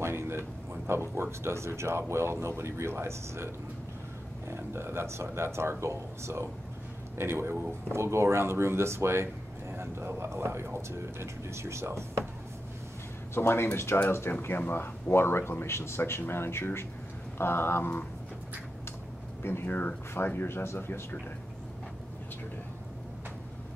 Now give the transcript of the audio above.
Explaining that when Public Works does their job well, nobody realizes it, and that's our goal. So anyway, we'll go around the room this way and allow you all to introduce yourself. So my name is Giles Demke. I'm a Water Reclamation Section Manager. Been here 5 years as of yesterday. Yesterday.